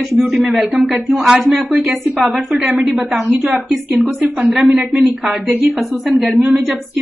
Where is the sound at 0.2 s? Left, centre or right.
Right.